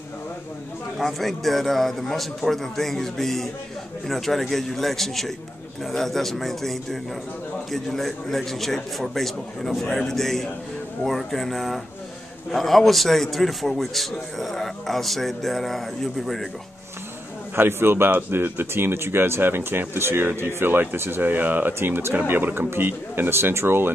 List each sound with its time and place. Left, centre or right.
0.9 s a man's voice: centre
17.6 s speech: right
21.7 s speech: right